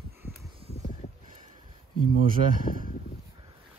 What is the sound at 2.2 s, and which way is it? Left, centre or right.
Speech, right.